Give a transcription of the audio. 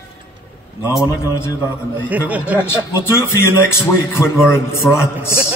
No, we're not going to do that tonight. But we'll do it for you next week when we're in France.